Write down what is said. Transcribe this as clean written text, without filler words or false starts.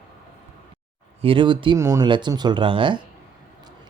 23 லட்சம் சொல்கிறாங்க.